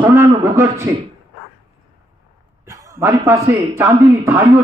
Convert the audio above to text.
સોનાનું મુગટ છે, મારી પાસે ચાંદીની થાળીઓ.